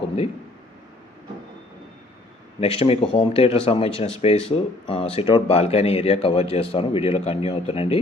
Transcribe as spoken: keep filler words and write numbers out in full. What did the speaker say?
ఉంది. నెక్స్ట్ మీకు home theatre సంబంధించిన space, sitout balcony area cover చేస్తాను. వీడియోలో కంటిన్యూ అవుతుందండి.